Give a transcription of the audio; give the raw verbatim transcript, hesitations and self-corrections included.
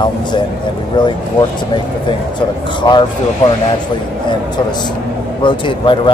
Mountains, and, and we really worked to make the thing sort of carve through a corner naturally and sort of rotate right around.